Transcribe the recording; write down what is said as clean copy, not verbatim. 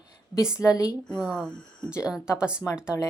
ಬಿಸಿಲಲ್ಲಿ ತಪಸ್ಸು ಮಾಡ್ತಾಳೆ.